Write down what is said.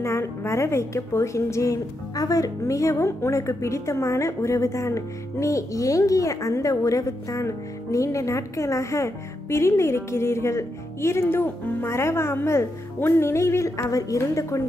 நான் வர வைக்கப் போகின்றேன். அவர் மிகவும் உனக்கு பிடித்தமான உறவுதான். நீ ஏங்கிய அந்த உறவுதான். நீண்ட நாட்களாக பிரிந்து இருக்கிறீர்கள். இருந்தும் மறவாமல் உன் நினைவில் அவர் இருந்து கொண்டு.